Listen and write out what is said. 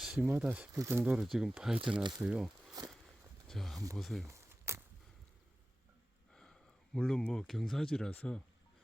심하다 싶을 정도로 지금 파헤쳐 놨어요. 자, 한번 보세요. 물론 뭐 경사지라서.